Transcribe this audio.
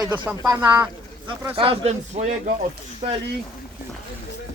Do szampana. Każdy swojego odszczeli.